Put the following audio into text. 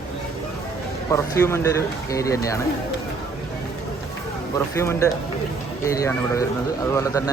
പെർഫ്യൂമിന്റെ ഒരു ഏരിയ തന്നെയാണ്. പെർഫ്യൂമിന്റെ ഏരിയ ആണ് ഇവിടെ വരുന്നത്. അതുപോലെ തന്നെ.